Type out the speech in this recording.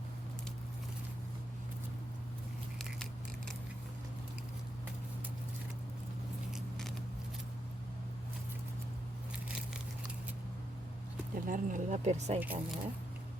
எல்லோரும் நல்லா பெருசாகிட்டாங்க.